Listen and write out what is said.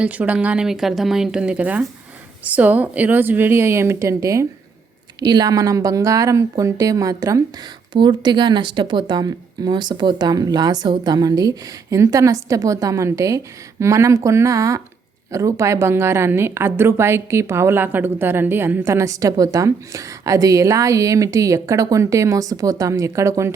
చూడంగానే మీకు అర్థమై ఉంటుంది కదా. సో ఈరోజు వీడియో ఏమిటంటే, ఇలా మనం బంగారం కొంటే మాత్రం పూర్తిగా నష్టపోతాం, మోసపోతాం, లాస్ అవుతామండి. ఎంత నష్టపోతామంటే మనం కొన్న రూపాయి బంగారాన్ని అర్ధ రూపాయికి పావులాకు అడుగుతారండి. అంత నష్టపోతాం. అది ఎలా, ఏమిటి, ఎక్కడ కొంటే మోసపోతాం, ఎక్కడ కొంటే.